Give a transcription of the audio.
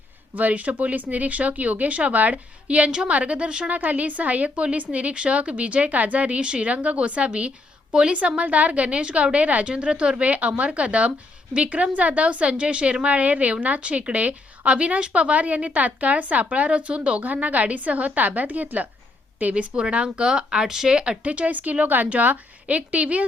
वरिष्ठ पोलीस निरीक्षक योगेश आवाड यांच्या मार्गदर्शनाखाली सहाय्यक पोलीस निरीक्षक विजय काजारी, श्रीरंग गोसावी, पोलीस अंमलदार गणेश गावडे, राजेंद्र थोरवे, अमर कदम, विक्रम जाधव, संजय शेरमाळे, रेवनाथ शेकडे, अविनाश पवार यांनी तात्काळ सापळा रचून दोघांना गाडीसह ताब्यात घेतलं. 23.848 किलो गांजा, एक टीव्हीएस.